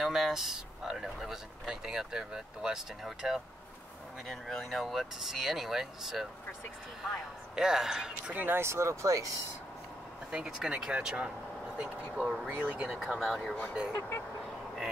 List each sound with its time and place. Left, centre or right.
0.0 s speech: centre
7.5 s speech: centre
8.4 s speech: right
10.3 s speech: centre
12.4 s speech: centre
13.0 s speech: centre
13.9 s speech: left